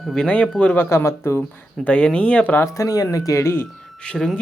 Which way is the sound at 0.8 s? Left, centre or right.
Left.